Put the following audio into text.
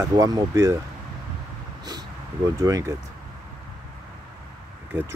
I have one more beer. I'm gonna drink it. I get